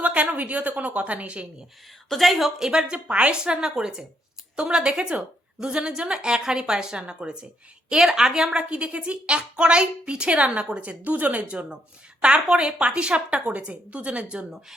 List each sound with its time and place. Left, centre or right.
0.0 s a woman's voice: right
2.0 s a woman's voice: centre; by 14.4 s right